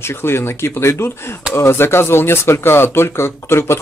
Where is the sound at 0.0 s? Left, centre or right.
Left.